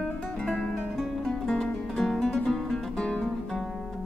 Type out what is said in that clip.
(no speech)